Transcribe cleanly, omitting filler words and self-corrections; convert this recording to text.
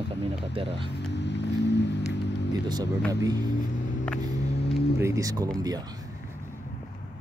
Kami nakatira dito sa Burnaby, British Columbia.